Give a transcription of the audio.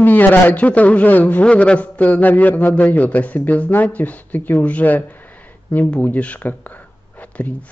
Мера, что-то уже возраст, наверное, дает о себе знать, и все-таки уже не будешь как в 30.